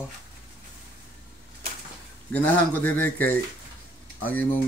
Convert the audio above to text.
Ganahan ko dire kay ang imong.